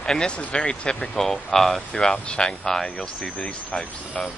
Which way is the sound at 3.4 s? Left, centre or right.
Left.